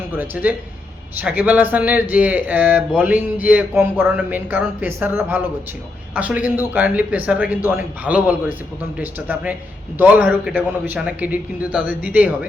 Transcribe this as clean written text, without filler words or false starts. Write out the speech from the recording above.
করেছে যে সাকিব আল হাসানের যে বোলিং যে কম করানোর মেন কারণ পেসাররা ভালো করছিল। আসলে কিন্তু কারেন্টলি পেসাররা কিন্তু অনেক ভালো বল করেছে প্রথম টেস্টটাতে। আপনি দল হারুক এটা কোনো বিষয় না, ক্রেডিট কিন্তু তাদের দিতেই হবে।